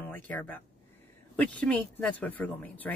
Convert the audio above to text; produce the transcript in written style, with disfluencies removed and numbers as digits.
really care about. Which to me, that's what frugal means, right?